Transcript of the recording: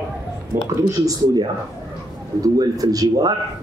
ما قدروش يوصلوا لها دول في الجوار.